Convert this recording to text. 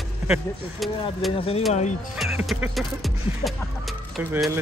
Get the so hard, then you say you want reach.